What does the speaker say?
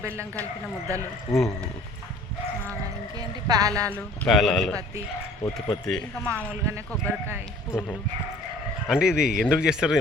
బెల్లం కలిపిన ముద్దలు, ఇంకేంటి పేలాలు, పేలాలు, పత్తి, ఒత్తిపత్తి, ఇంకా మామూలుగానే కొబ్బరికాయ, పూలు. అంటే ఇది ఎందుకు చేస్తారు?